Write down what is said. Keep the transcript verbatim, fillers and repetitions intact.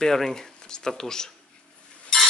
Bearing status.